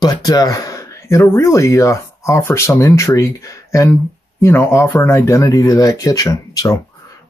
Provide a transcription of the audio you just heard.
But it'll really offer some intrigue and, you know, offer an identity to that kitchen. So